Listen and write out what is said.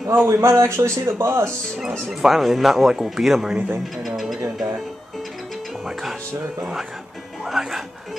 Oh, we might actually see the boss. Awesome. Finally, not like we'll beat him or anything. I know, we're gonna die. Oh my god. Circle. Oh my god. Oh my god.